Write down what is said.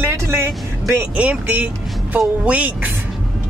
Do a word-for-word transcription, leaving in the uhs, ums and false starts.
Literally been empty for weeks.